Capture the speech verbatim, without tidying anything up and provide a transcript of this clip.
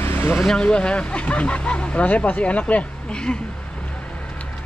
Udah kenyang juga saya. Rasanya pasti enak deh.